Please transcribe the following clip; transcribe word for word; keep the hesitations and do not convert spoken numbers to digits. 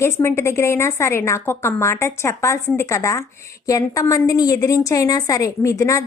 Engagement దగ్గరైనా సరే నాకు ఒక్క మాట చెప్పాల్సింది కదా. ఎంతమందిని ఎదిరించైనా సరే మిథున.